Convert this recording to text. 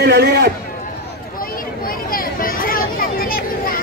Lihat.